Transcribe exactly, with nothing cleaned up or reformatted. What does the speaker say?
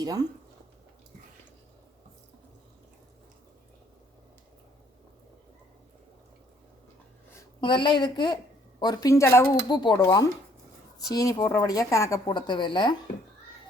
முதல்ல இதுக்கு ஒரு பிஞ்சளவு உப்பு போடுவோம். சீனி போடுறபடியாக கணக்க போட தேவையில்லை.